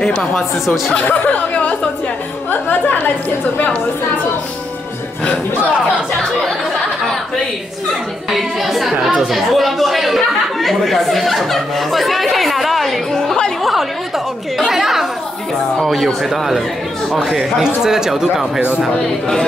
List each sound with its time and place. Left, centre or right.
0.2 s a woman's voice: centre
1.0 s speech: left
8.3 s a woman's voice: centre
13.6 s chatter: centre
16.1 s a woman's voice: centre